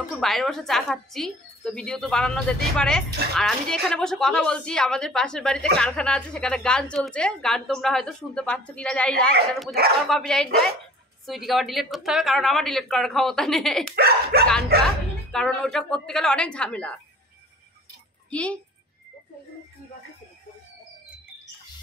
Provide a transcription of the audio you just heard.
এখন বাইরে বসে চা খাচ্ছি, তো ভিডিও তো বানানো যেতেই পারে। আর আমি যে এখানে বসে কথা বলছি, আমাদের পাশের বাড়িতে কারখানা আছে, সেখানে গান চলছে। গান তোমরা হয়তো শুনতে পাচ্ছ কিনা জানি না, এটার উপর যদি আবার কপিরাইট দেয় সুইটিকে আবার ডিলিট করতে হবে, কারণ আমার ডিলিট করার ক্ষমতা নেই গানটা, কারণ ওটা করতে গেলে অনেক ঝামেলা। কি?